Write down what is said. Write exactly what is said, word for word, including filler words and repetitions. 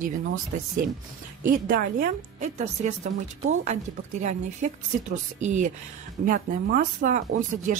девяносто семь. И далее это средство мыть пол, антибактериальный эффект, цитрус и мятное масло. Он содержит